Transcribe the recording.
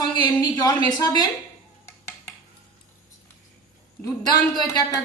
সঙ্গে এমনি জল মেশাবেন। দুর্দান্ত এটা একটা।